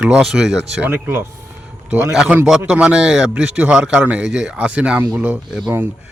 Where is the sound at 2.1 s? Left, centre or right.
Centre.